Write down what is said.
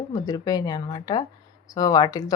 ముదిరిపోయినాయి అనమాట. సో వాటితో.